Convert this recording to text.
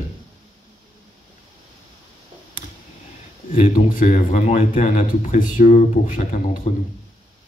Et donc c'est vraiment été un atout précieux pour chacun d'entre nous.